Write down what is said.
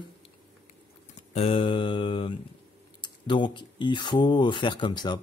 Donc il faut faire comme ça.